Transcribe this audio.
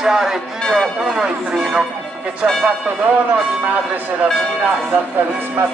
Dio uno e trino che ci ha fatto dono di Madre Serafina dal carisma.